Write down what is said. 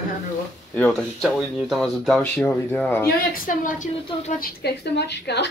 Jo, takže čau lidi, vítám vás u dalšího videa. Jo, jak jste mlátil do toho tlačítka, jak jste mačkal.